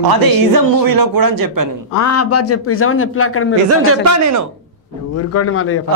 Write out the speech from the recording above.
అదే ఇజం మూవీలో కూడా అని చెప్పాను నేను. అబ్బా చెప్పు, ఇజం అని చెప్పలే అక్కడ మీరు. ఇజం చెప్పా నేను. ఊరుకోండి మళ్ళీ.